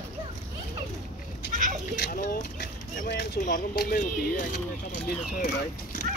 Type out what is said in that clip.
Alo, em ơi, em xuống đón con bông lên một tí, anh cho thằng Bin nó chơi ở đấy.